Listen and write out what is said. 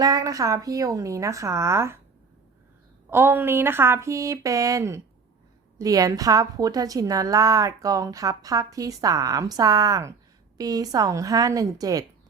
แรกนะคะ พี่องค์นี้นะคะ องค์นี้นะคะพี่เป็น เหรียญพระพุทธชินราชกองทัพภาคที่3สร้าง ปี 2517